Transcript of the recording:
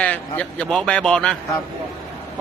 อย่าบอกแบบอกนะ ครับ